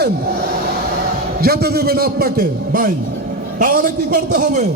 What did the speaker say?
যেতে দেবেন আপনাকে ভাই। তাহলে কি করতে হবে?